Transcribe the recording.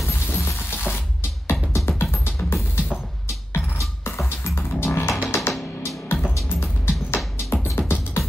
(no speech)